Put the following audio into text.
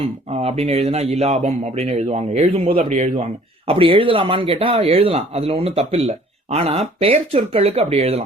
அப்படின்னு எழுதுனா இலாபம் அப்படின்னு எழுதுவாங்க. எழுதும்போது அப்படி எழுதுவாங்க. அப்படி எழுதலாமான்னு கேட்டா எழுதலாம், அதுல ஒன்றும் தப்பு இல்லை. ஆனா பெயர் சொற்களுக்கு அப்படி எழுதலாம்.